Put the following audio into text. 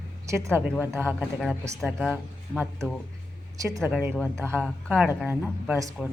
ಚಿತ್ರವಿರುವಂತಹ ಕಥೆಗಳ ಪುಸ್ತಕ ಮತ್ತು ಚಿತ್ರಗಳಿರುವಂತಹ ಕಾರ್ಡ್ಗಳನ್ನು ಬಳಸ್ಕೊಂಡು.